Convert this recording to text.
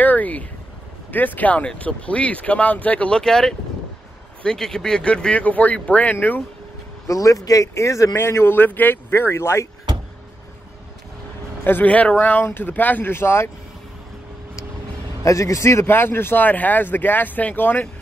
Very discounted, so please come out and take a look at it. Think it could be a good vehicle for you, brand new. The liftgate is a manual liftgate, very light. As we head around to the passenger side, as you can see, the passenger side has the gas tank on it.